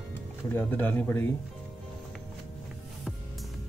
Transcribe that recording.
थोड़ी आदत डालनी पड़ेगी।